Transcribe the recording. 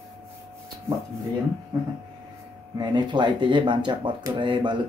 បទចម្រៀងថ្ងៃនេះប្លែកតិចឯងបានចាប់បទកូរ៉េបាទលើក។